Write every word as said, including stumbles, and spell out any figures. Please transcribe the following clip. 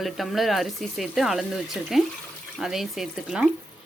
Tumbler அரிசி சேர்த்து அளந்து வச்சுருக்கேன், அதையும் சேர்த்துக்கலாம்.